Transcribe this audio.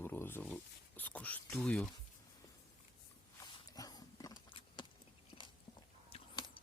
Розову скуштую.